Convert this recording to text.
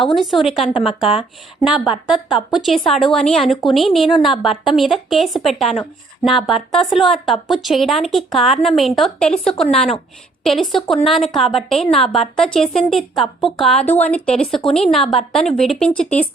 అవును సూర్యకాంతమక్క, నా భర్త తప్పు చేశాడు అని అనుకుని నేను నా భర్త మీద కేసు పెట్టాను. నా భర్త అసలు ఆ తప్పు చేయడానికి కారణమేంటో తెలుసుకున్నాను కాబట్టే నా భర్త చేసింది తప్పు కాదు అని తెలుసుకుని నా భర్తను విడిపించి.